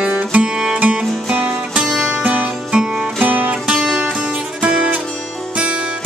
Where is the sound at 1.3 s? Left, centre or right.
Right.